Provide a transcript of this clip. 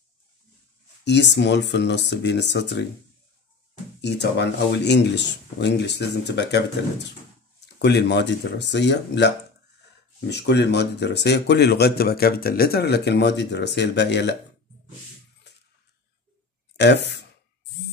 E small في النص بين السطرين. E طبعا أو ال English، و English لازم تبقى capital letter. كل المواد الدراسية، لا مش كل المواد الدراسية، كل اللغات تبقى capital letter، لكن المواد الدراسية الباقية لا. F.